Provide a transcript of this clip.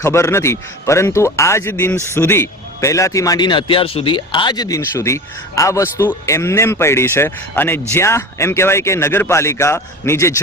ખબર નથી, પરંતુ આજ દિન સુધી, પહેલાંથી માંડીને અત્યાર સુધી, આજ દિન સુધી આ વસ્તુ એમનેમ પડી છે. અને જ્યાં એમ કહેવાય કે નગરપાલિકાની જે